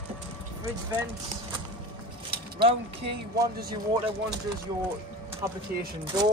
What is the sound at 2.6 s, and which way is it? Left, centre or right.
Speech, centre.